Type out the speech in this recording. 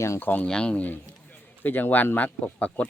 ยังของหยังนี่ คือจั่งหว่านหมักพวกปลากด